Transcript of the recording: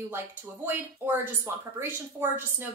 You like to avoid or just want preparation for, just know